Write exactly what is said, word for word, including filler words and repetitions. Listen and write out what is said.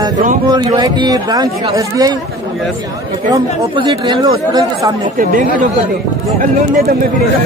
Jodhpur U I T branch S B I from opposite railway hospital के सामने। Okay, bank में job करते हो? कल लोन देता मैं फिर।